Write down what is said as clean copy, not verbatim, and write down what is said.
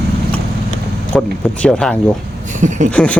คนเพิ่นเที่ยวทางอยู่